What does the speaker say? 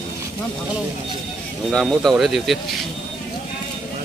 ꯅꯨꯡꯗꯥꯡꯐꯥꯎ ꯇꯧꯔꯦ ꯗ꯭ꯌꯨꯇꯤ꯫